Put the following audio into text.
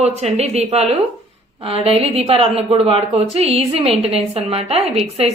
వచ్చండి దీపాలు. డైలీ దీపారాధనకు కూడా వాడుకోవచ్చు. ఈజీ మెయింటెనెన్స్ అనమాట. Big size.